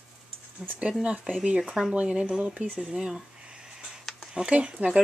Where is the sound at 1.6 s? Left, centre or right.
Centre.